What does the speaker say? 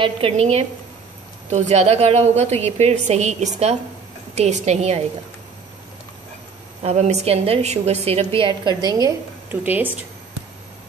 Add करनी है, तो ज़्यादा गाढ़ा होगा तो ये फिर सही इसका टेस्ट नहीं आएगा। अब हम इसके अंदर शुगर सिरप भी ऐड कर देंगे टू टेस्ट।